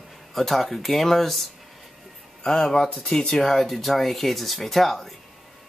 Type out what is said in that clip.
Otaku Gamers. I'm about to teach you how to do Johnny Cage's Fatality.